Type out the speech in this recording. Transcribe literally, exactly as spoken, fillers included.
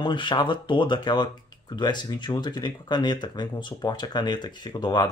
Manchava toda aquela do S vinte Ultra que vem com a caneta, que vem com o suporte à caneta, que fica do lado.